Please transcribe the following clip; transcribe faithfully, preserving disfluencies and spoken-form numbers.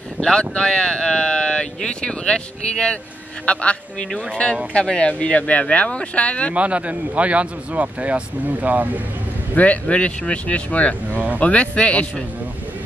Laut neuer äh, YouTube-Richtlinien ab acht Minuten Ja. kann man ja wieder mehr Werbung schalten. Die machen das in ein paar Jahren sowieso ab der ersten Minute an. Würde ich mich nicht wundern. Ja. Und wisst ihr, ich, Sowieso.